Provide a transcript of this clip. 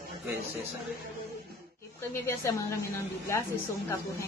vèsè sa? Premye vèsè mwen renmen nan Bib la, se Sòm 80.